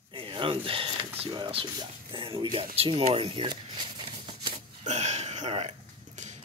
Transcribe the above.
And let's see what else we got. And we got two more in here. All right.